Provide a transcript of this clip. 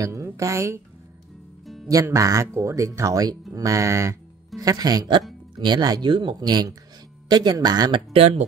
Những cái danh bạ của điện thoại mà khách hàng ít, nghĩa là dưới 1.000. Cái danh bạ mà trên.